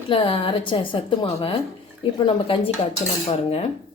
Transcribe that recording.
வீட்டில் அரைச்ச சத்து மாவை இப்போ நம்ம கஞ்சி காய்ச்சணும் பாருங்கள்.